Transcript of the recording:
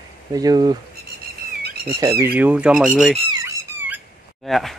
Bây giờ mình sẽ review cho mọi người. Đây ạ.